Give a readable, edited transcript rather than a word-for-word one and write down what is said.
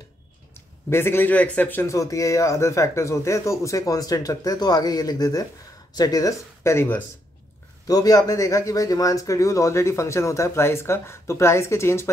Basically जो exceptions होती है या अदर फैक्टर्स होते हैं तो उसे कांस्टेंट रखते हैं, तो आगे ये लिख देते हैं सेटेरिस पेरिबस। तो अभी आपने देखा कि भाई demand schedule already function होता है प्राइस का, तो प्राइस के चेंज पर।